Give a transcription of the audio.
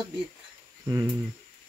Bit.